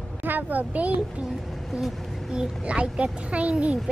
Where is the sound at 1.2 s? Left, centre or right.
Centre.